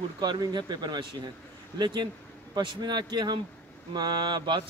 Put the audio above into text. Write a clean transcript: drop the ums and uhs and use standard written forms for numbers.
Wood carving है, paper माशी है। लेकिन पश्मीना के हम बात।